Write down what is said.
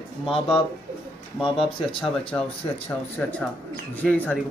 माँ बाप से अच्छा बच्चा, उससे अच्छा, उससे अच्छा, यही सारी।